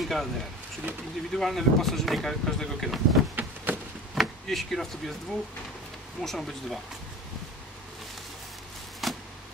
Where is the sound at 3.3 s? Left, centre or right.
Right.